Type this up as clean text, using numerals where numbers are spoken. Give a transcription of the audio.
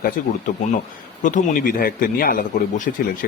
কাছে গুরুত্বপূর্ণ। প্রথম উনি বিধায়কদের নিয়ে আলাদা করে বসেছিলেন।